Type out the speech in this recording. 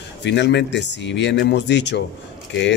Finalmente, si bien hemos dicho que